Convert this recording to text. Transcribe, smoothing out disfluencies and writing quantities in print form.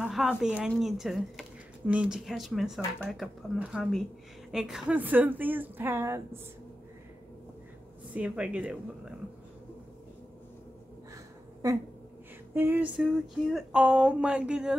Hobbii, I need to catch myself back up on the Hobbii. It comes with these pads. Let's see if I can open them. They're so cute. Oh my goodness.